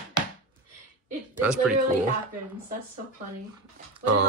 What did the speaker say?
It That's pretty literally cool. happens. That's so funny.